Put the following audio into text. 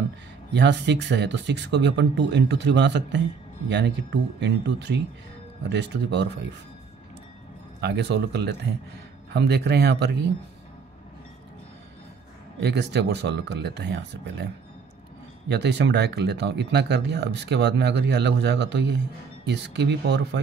यहाँ 6 है तो 6 को भी अपन 2 इंटू 3 बना सकते हैं, यानी कि 2 into 3 raise to the power 5। आगे सॉल्व कर लेते हैं। हम देख रहे हैं यहाँ पर कि एक स्टेप और सॉल्व कर लेते हैं यहाँ से पहले, या तो इसे मैं डायरेक्ट कर लेता हूँ। इतना कर दिया। अब इसके बाद में अगर ये अलग हो जाएगा तो ये इसकी भी पावर 5।